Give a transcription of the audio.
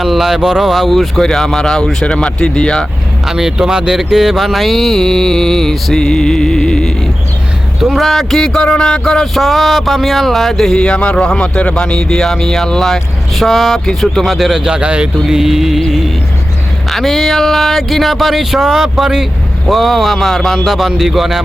আল্লাহ বড় আউশ করে আমার আউশের মাটি দিয়া আমি তোমাদেরকে বানাইছি। তোমরা কি করো না করো সব আমি আল্লাহ দেখি, আমার রহমতের বাণী দিয়ে আমি আল্লাহ সব কিছু তোমাদের জায়গায় তুলি। আমি আল্লাহ কি না পারি সব পারি। ও আমার বান্দা বান্দিগণ।